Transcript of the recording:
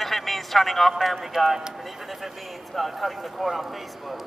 If it means turning off Family Guy, and even if it means cutting the cord on Facebook.